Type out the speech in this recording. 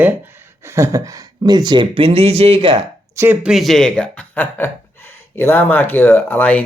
మీరు చెప్పింది చేయక, చెప్పి చేయక, ఇలా మాకు అలా.